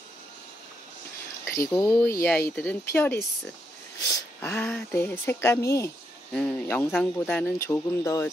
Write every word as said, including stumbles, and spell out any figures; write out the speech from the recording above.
그리고 이 아이들은 피어리스. 아, 네, 색감이 음, 영상보다는 조금 더